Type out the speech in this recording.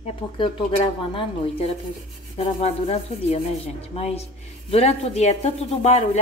É porque eu tô gravando à noite, era pra gravar durante o dia, né, gente? Mas durante o dia é tanto do barulho.